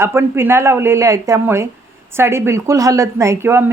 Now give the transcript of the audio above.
आपण पिना लावलेल्या आहेत, त्यामुळे साडी बिलकुल हलत नाही किंवा.